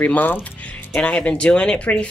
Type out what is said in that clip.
Month, and I have been doing it pretty